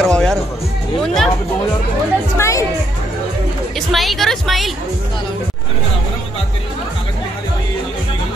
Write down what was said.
करवाओ यार। Smile smile करो, स्माइल।